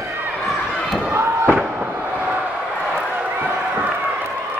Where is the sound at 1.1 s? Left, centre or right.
Right.